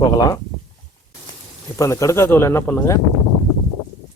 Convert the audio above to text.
போகலாம். இப்போ அந்த கடுக்காத்தூளை என்ன பண்ணுங்கள்,